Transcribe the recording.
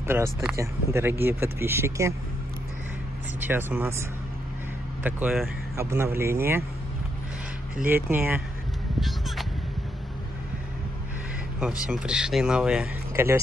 Здравствуйте, дорогие подписчики. Сейчас у нас такое обновление летнее. В общем, пришли новые колесики.